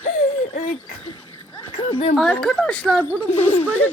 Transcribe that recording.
Kadın bu. Arkadaşlar, bunu buz böyle.